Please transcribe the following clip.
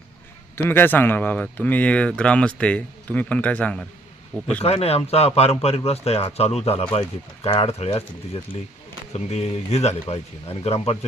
तुम्ही काय सांगणार बाबा? तुम्ही ग्रामस्थ आहे, तुम्ही पण काय सांगणार उपोषण? काय नाही, आमचा पारंपरिक रस्ता आहे, हा चालू झाला पाहिजे. काय अडथळे असतील त्याच्यातली समधी हे झाले पाहिजे आणि ग्रामपंचायत.